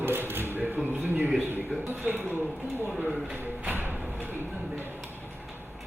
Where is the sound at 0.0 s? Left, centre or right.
Right.